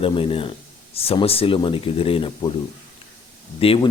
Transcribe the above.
సమస్యలు మనకు ఎదురైనప్పుడు దేవుని.